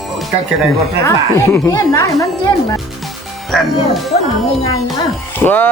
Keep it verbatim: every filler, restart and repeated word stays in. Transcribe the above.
จังจะได้รถไฟฟ้า เย็นได้มันเย็นมา คนง่ายๆนะ ว้า